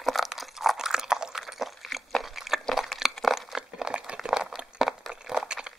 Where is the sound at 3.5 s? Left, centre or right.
Centre.